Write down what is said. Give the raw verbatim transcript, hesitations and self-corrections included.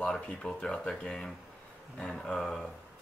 Lot of people throughout that game, and uh.